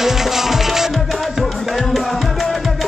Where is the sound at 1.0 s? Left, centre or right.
Centre.